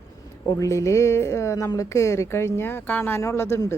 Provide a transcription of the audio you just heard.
ഉള്ളിൽ നമ്മൾ കയറി കഴിഞ്ഞാൽ കാണാനുള്ളതുണ്ട്.